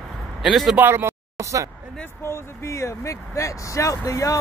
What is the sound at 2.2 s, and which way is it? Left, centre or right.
Speech, left.